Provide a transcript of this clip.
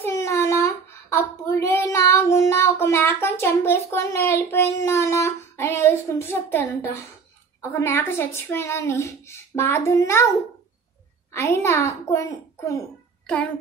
నాన్న, అప్పుడే నాగున్న ఒక మేకను చంపేసుకొని వెళ్ళిపోయింది నాన్న అని వేసుకుంటూ చెప్తారంట. ఒక మేక చచ్చిపోయిందని బాధ ఉన్నా అయినా.